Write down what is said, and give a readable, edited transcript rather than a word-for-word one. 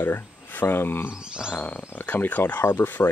From a company called Harbor Freight.